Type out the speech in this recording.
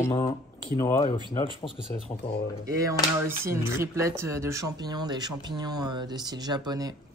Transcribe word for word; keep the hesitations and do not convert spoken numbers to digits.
Main quinoa et au final, je pense que ça va être encore. euh, Et on a aussi une Mieux. Triplette de champignons, des champignons euh, de style japonais.